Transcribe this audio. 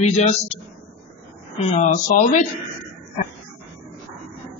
We just solve it.